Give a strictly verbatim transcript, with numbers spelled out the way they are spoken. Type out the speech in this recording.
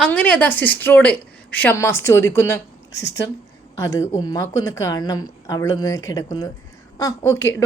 അങ്ങനെ അതാ സിസ്റ്ററോട് ഷമ്മാസ് ചോദിക്കുന്നു, സിസ്റ്റർ, അത് ഉമ്മാക്കൊന്ന് കാണണം, അവളൊന്ന് കിടക്കുന്നു. ആ ഓക്കെ.